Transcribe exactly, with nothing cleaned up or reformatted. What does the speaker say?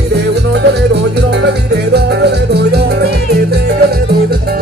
Pide uno, yo le doy uno, me pide dos, yo le doy dos, me pide tres, yo le doy tres.